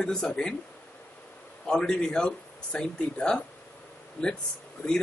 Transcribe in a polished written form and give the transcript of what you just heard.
This again. Already we have sin theta. Let's rewrite.